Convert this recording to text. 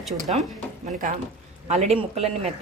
చూద్దాం. మనకి ఆల్రెడీ ముక్కలన్నీ.